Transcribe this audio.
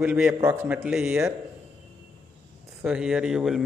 Will be approximately here. So here you will